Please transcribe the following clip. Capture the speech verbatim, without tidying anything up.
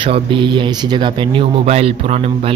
Shop भी यही है इसी जगह पे। न्यू मोबाइल, पुराने मोबाइल।